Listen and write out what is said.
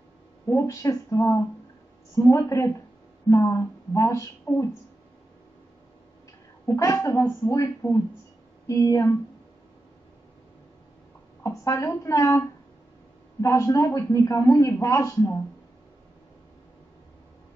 общество смотрит на ваш путь. У каждого свой путь, и абсолютно должно быть никому не важно,